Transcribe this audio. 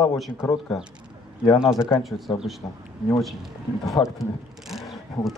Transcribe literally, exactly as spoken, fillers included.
Очень короткая, и она заканчивается обычно не очень какими-то фактами. Вот.